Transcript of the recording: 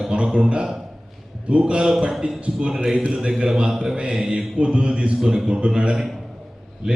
కొనకుండా తూకాలు పట్టించుకోని రైతుల దగ్గర మాత్రమే ఎక్కువ దూది తీసుకొని కొంటున్నాడని.